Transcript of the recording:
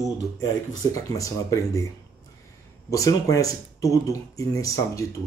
Tudo, é aí que você está começando a aprender. Você não conhece tudo e nem sabe de tudo.